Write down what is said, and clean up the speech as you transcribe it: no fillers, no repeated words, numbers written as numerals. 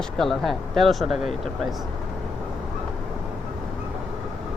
Colour, হ্যাঁ, 1300 টাকা এটার প্রাইস।